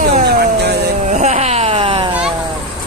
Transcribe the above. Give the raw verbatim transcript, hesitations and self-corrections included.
Vô nhà banh chơi đi.